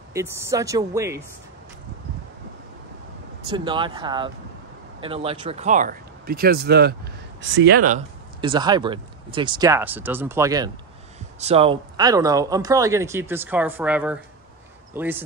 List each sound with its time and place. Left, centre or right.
0.1 s speech: centre
3.5 s speech: centre
8.4 s speech: centre